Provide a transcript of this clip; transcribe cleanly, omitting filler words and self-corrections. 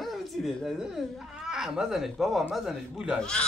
مزنش بابا مزنش بولای.